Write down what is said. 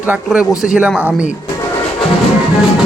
ট্রাক্টরে বসেছিলাম আমি।